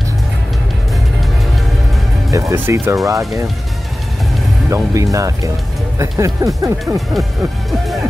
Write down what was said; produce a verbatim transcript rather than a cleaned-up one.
If the seats are rocking, don't be knocking.